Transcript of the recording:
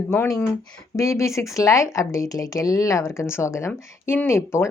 Good morning. BB6 live അപ്ഡേറ്റിലേക്ക് എല്ലാവർക്കും സ്വാഗതം. ഇന്നിപ്പോൾ